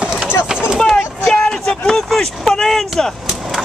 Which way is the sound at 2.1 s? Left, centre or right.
Centre.